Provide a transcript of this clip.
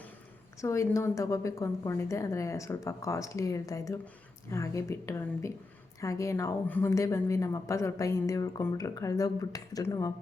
So ಇದನ್ನೂ ಒಂದು ತೊಗೋಬೇಕು ಅಂದ್ಕೊಂಡಿದ್ದೆ, ಆದರೆ ಸ್ವಲ್ಪ ಕಾಸ್ಟ್ಲಿ ಹೇಳ್ತಾಯಿದ್ರು, ಹಾಗೆ ಬಿಟ್ಟು ಬಂದ್ವಿ. ಹಾಗೆ ನಾವು ಮುಂದೆ ಬಂದ್ವಿ, ನಮ್ಮಪ್ಪ ಸ್ವಲ್ಪ ಹಿಂದೆ ಉಳ್ಕೊಂಬಿಟ್ರು, ಕಳೆದೋಗ್ಬಿಟ್ಟಿದ್ರು ನಮ್ಮಪ್ಪ.